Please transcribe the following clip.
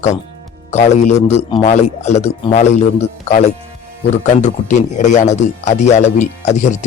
காலையிலிருந்து மாலை அல்லது மாலையிலிருந்து காலை ஒரு கன்றுக்குட்டியின் எடையானது அதிக அளவில் அதிகரித்து.